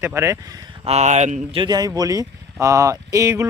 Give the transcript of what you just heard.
পারে। আর যদি আমি বলি এইগুলো।